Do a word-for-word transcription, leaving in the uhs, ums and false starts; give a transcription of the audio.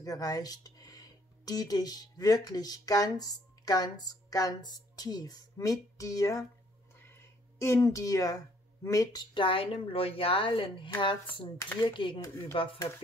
Gereicht, die dich wirklich ganz, ganz, ganz tief mit dir, in dir, mit deinem loyalen Herzen dir gegenüber verbindet.